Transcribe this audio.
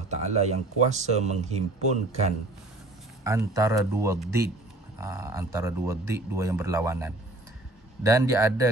Ta'ala yang kuasa menghimpunkan antara dua did, antara dua did, dua yang berlawanan. Dan diada.